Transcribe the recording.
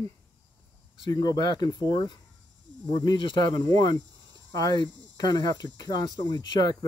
So you can go back and forth. With me just having one, I kind of have to constantly check.